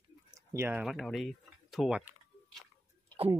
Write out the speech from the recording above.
Giờ bắt đầu đi thu hoạch.